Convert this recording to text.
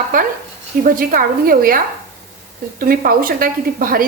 आपण ही भजी काढून घेऊया. तुम्ही पाहू शकता किती भारी.